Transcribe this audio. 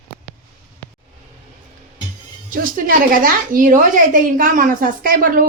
చూస్తున్నారు కదా, ఈ రోజు అయితే ఇంకా మన సబ్స్క్రైబర్లు.